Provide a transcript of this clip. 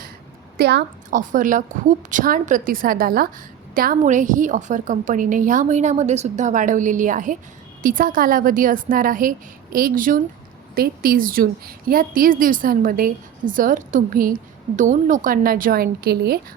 त्या ऑफरला खूप छान प्रतिसाद आला, त्यामुळे ही ऑफर कंपनीने ह्या महिन्यामध्ये सुद्धा वाढवलेली आहे. तिचा कालावधी असणार आहे 1 जून ते 30 जून. या 30 दिवसांमध्ये जर तुम्ही दोन लोकांना जॉईन केले.